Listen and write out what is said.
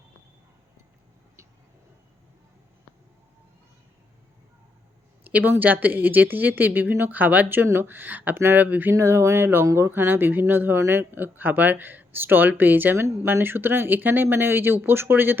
এবং যেতে যেতে বিভিন্ন খাবার জন্য আপনারা বিভিন্ন ধরনের লঙ্গরখানা, বিভিন্ন ধরনের খাবার স্টল পেয়ে যাবেন। মানে সুতরাং এখানে মানে ওই যে উপোস করে যেতে।